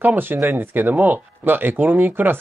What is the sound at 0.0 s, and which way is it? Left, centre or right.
Speech, right.